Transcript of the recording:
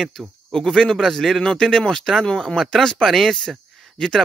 O governo brasileiro não tem demonstrado uma transparência de trabalho.